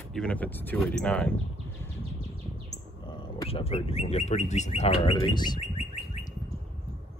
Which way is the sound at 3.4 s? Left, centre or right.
Left.